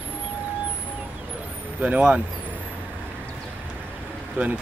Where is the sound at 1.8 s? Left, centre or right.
Right.